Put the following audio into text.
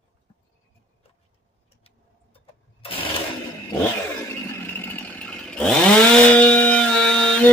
(no speech)